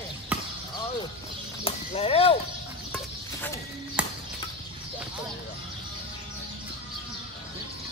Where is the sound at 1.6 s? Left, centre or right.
Centre.